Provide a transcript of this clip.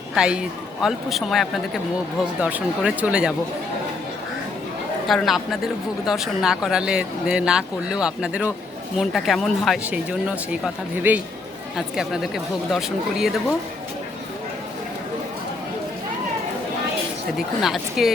তাই অল্প সময় আপনাদেরকে ভোগ দর্শন করে চলে যাব, কারণ আপনাদেরও ভোগ দর্শন না করালে, না করলেও আপনাদেরও মনটা কেমন হয়, সেই জন্য সেই কথা ভেবেই আজকে আপনাদেরকে ভোগ দর্শন করিয়ে দেবো। দেখুন আজকে।